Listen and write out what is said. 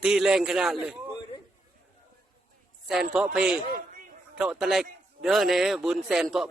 ตีแรงขนาดเลย แสนเพาะเพ เทาะตะเล็กเด้อเนี่ยบุญแสนเพาะ